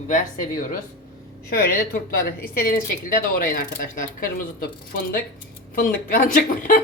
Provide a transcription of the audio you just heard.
Biber seviyoruz. Şöyle de turpları istediğiniz şekilde doğrayın arkadaşlar. Kırmızı turp, fındık, fındıktan çıkmıyor.